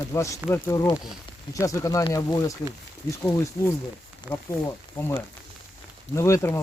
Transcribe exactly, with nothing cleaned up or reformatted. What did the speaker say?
двадцять четвертого року під час виконання обов'язків військової служби раптово помер. Не витримав.